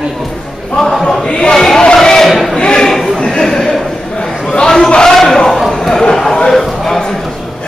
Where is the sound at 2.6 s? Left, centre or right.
Left.